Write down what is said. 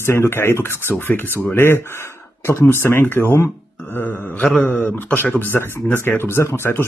المستمعين كيعيطوا كيسقسيو فيه كيسولوا عليه. طلبت المستمعين قلت لهم غير ما تبقاوش تعيطوا بزاف حيت الناس كيعيطوا بزاف، ما تعيطوش.